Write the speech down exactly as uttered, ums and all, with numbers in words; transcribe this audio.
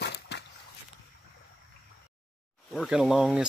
Working along this